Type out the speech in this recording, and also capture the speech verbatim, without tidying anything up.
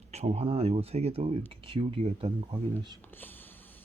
점 하나, 요거 세 개도 이렇게 기울기가 있다는 거 확인하시고.